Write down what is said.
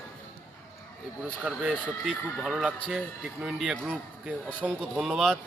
এই পুরস্কার পেয়ে সত্যিই খুব ভালো লাগছে। টেকনো ইন্ডিয়া গ্রুপকে অসংখ্য ধন্যবাদ।